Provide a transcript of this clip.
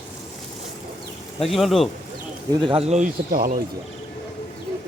নাকি বন্ধু, কিন্তু ঘাসগুলো ওই সেটটা ভালো হয়েছে।